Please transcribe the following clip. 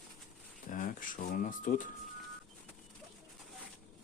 Так, що у нас тут?